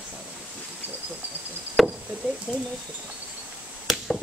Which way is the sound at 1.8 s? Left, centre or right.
Centre.